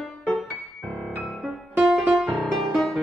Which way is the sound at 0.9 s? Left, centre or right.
Centre.